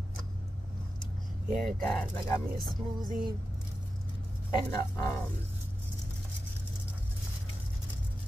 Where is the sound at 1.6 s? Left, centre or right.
Centre.